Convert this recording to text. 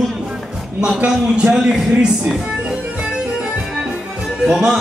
Μα κάνουν κι άλλη χρήση. Θωμά.